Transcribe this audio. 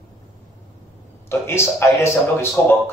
तो इस आइडिया से हम लोग इसको वर्क।